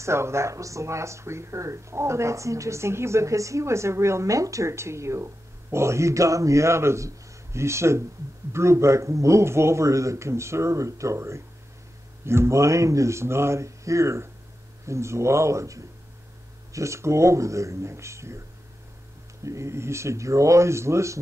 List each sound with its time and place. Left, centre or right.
0.0 s a man's voice: right
19.4 s a man's voice: right